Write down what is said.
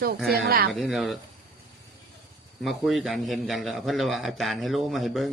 ชคเสี่ยงลาภ บัดนี้เรามาคุยกันเห็นกันแล้วเพิ่นเลยว่าอาจารย์ไฮโลมาให้เบิ่ง